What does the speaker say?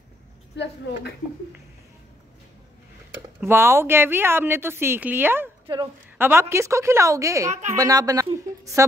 Plus लोग। Wow गैवी, आपने तो सीख लिया। चलो। अब आप किसको खिलाओगे? बना बना सब।